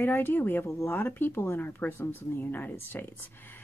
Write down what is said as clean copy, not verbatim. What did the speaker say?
Idea. We have a lot of people in our prisons in the United States.